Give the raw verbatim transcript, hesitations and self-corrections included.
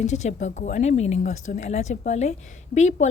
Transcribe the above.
చెప్పకు అనే మీనింగ్ వస్తుంది. ఎలా చెప్పాలి? బీ.